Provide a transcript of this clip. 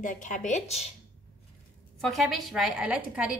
The cabbage. For cabbage, right, I like to cut it.